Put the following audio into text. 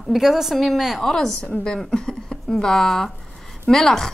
בגלל זה שמים אורז במלח.